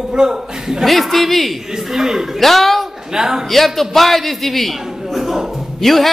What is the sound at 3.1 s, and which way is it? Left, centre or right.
Speech, centre.